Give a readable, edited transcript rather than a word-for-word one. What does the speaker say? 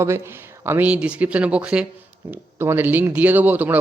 হবে। আমি ডিসক্রিপশান বক্সে তোমাদের লিঙ্ক দিয়ে দেবো, তোমরা।